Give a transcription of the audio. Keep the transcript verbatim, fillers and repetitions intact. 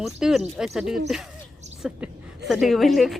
หูตื้น เอ้ยสะดือตื้นสะดือสะดือไม่ลึก